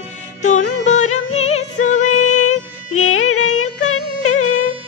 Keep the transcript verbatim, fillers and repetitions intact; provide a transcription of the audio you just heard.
துன்புறும் இயேசுவை ஏழையில் கண்டு.